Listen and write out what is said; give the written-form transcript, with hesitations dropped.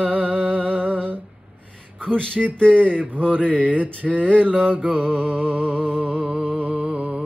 খুশিতে ভরেছে লগন।